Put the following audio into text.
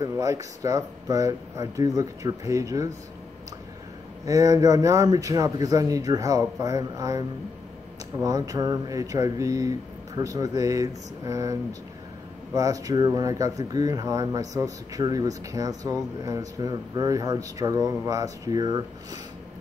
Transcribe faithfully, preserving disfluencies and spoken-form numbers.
Like stuff, but I do look at your pages. And uh, now I'm reaching out because I need your help. I'm, I'm a long-term H I V person with AIDS, and last year when I got the Guggenheim, my Social Security was canceled, and it's been a very hard struggle in the last year.